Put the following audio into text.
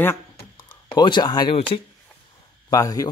Hỗ trợ hai joystick và sở hữu.